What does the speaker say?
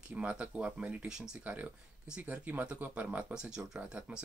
की माता को आप मेडिटेशन सिखा रहे हो, किसी घर की माता को आप परमात्मा से जोड़ रहे हो, अध्यात्म से।